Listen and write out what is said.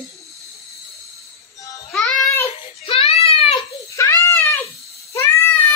Hi! Hi! Hi! Hi!